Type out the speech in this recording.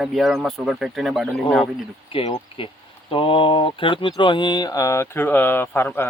બિયારણમાં sugar ફેક્ટરીને Bardoli મેં આપી દીધું. ઓકે, તો ખેડૂત મિત્રો, અહીં ફાર્મ.